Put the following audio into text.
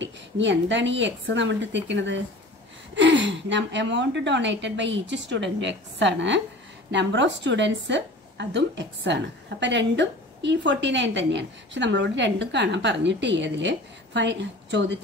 ഇനി എന്താണ് ഈ എക്സ് നമ്മൾ എടുത്തിരിക്കുന്നത്? Amount donated by each student X ആണ്, number of students അതും എക്സ് ആണ്. അപ്പൊ രണ്ടും ഈ 49 തന്നെയാണ്. പക്ഷെ നമ്മളോട് രണ്ടും കാണാൻ പറഞ്ഞിട്ടില്ല. അതില് ചോദ്യത്തിൽ.